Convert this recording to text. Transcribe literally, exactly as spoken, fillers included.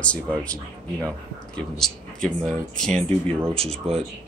See if I should, you know, give them just give them the Candubia roaches, but.